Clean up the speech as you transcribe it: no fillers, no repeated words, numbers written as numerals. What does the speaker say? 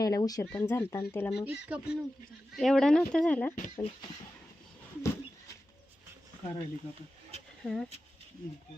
यायला उशीर पण झालता आणि त्याला मग इतकं पण नव्हतं झालं. एवढा नव्हता झाला पण. काय राहिली का आता? हां.